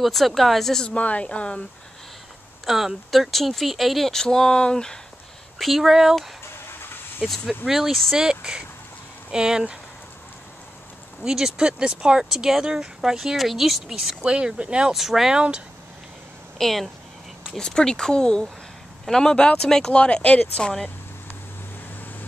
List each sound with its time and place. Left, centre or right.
0.0 s speech: centre
0.8 s a woman's voice: left
2.6 s speech: centre
5.6 s speech: centre
7.2 s speech: centre
7.6 s speech: centre
11.2 s speech: centre
14.2 s speech: centre
14.9 s speech: centre
15.3 s speech: centre
16.5 s speech: centre
17.6 s a woman's voice: centre